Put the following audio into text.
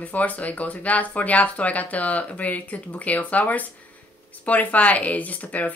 Before, so it goes with that. For the App Store, I got a very cute bouquet of flowers. Spotify is just a pair of